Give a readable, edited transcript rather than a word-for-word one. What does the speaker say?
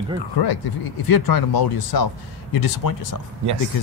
Correct. If you're trying to mold yourself, you disappoint yourself. Yes. Because